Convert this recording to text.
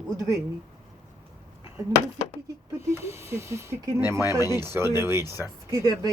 У двері. А ну ви підіть подивіться, щось таке Немає мені цього дивитися. Скрябе.